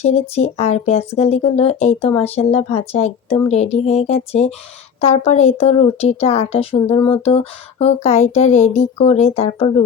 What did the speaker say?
সেরেছি। আর পেঁয়াজগালিগুলো এই তো মাশাআল্লাহ ভাজা একদম রেডি হয়ে গেছে। তারপর এই তো রুটিটা আটা সুন্দর মতো কাইটা রেডি করে তারপর।